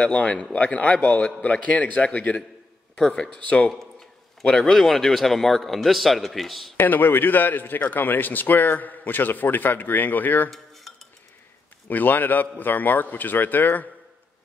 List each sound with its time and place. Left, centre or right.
0.0 s a man's voice: left
4.7 s a man's voice: centre
6.8 s a man's voice: left
11.9 s a man's voice: left